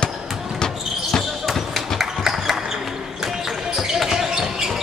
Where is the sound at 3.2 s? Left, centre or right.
Centre.